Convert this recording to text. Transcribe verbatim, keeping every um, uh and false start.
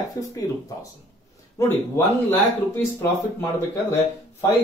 Fifty thousand. ನೋಡಿ, one lac rupees profit ಮಾಡಬೇಕಾದ್ರೆ five.